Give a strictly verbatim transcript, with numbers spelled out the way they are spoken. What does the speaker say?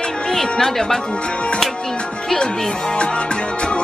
Meat. Now they're about to freaking kill this.